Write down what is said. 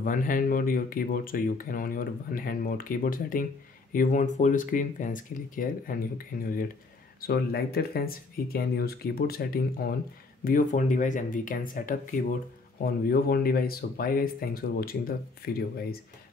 One hand mode your keyboard, so you can on your one hand mode keyboard setting. You want full screen, friends, click here and you can use it. So like that friends, we can use keyboard setting on Vivo phone device and we can set up keyboard on Vivo phone device. So bye guys, thanks for watching the video guys.